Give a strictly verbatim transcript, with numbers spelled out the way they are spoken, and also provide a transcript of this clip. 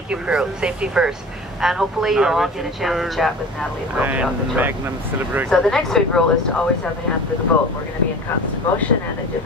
You crew, safety first. And hopefully you'll all get a chance to chat with Natalie and Will throughout the tour. Magnum celebrate. So the next big rule is to always have a hand for the boat. We're going to be in constant motion and at different